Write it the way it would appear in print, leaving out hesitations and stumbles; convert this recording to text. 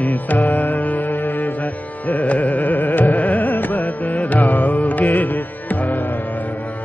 सा बदराव गिर।